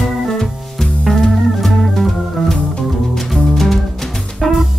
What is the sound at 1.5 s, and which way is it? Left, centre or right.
Music, centre.